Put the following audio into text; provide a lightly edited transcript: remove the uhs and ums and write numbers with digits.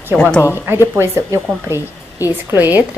Que eu amei. Aí depois eu comprei esse Chloé.